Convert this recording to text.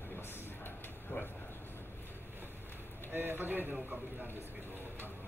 ります。初めての歌舞伎なんですけど、